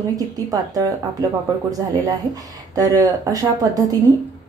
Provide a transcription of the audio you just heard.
तुम्ही किती पातळ आपलं पापडकूट झालेलं आहे. तर अशा पद्धतीने.